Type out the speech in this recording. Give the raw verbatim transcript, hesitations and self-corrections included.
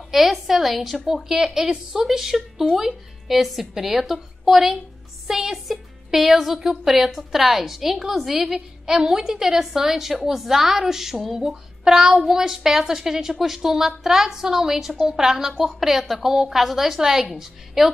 Excelente, porque ele substitui esse preto, porém sem esse peso que o preto traz. Inclusive, é muito interessante usar o chumbo para algumas peças que a gente costuma tradicionalmente comprar na cor preta, como o caso das leggings. Eu